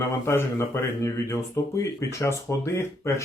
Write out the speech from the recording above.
Навантаження на передній відділ стопи під час ходи.